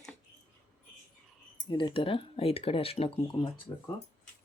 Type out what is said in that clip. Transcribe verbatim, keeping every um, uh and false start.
ಇದೇ ಥರ ಐದು ಕಡೆ ಅರಿಶಿನ ಕುಂಕುಮ ಹಚ್ಚಬೇಕು.